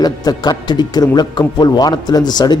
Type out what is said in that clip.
பலத்த காற்றடிக்கிற முழக்கம் போல் வானத்திலிருந்து சடுதி.